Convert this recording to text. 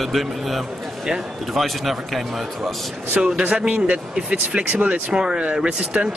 The devices never came to us. So does that mean that if it's flexible, it's more resistant?